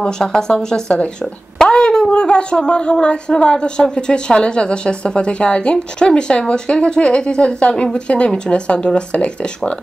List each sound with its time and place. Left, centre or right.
0.0 s speech: centre